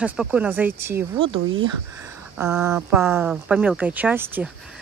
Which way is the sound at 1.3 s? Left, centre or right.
Right.